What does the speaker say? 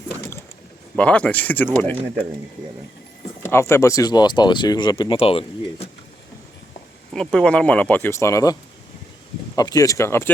Багажник чи дворник? Не держи ніхуя. Да. А в тебе ці ж два осталися, їх вже підмотали. Є. Ну, пиво нормально паків стане, да? Аптечка. Аптечка.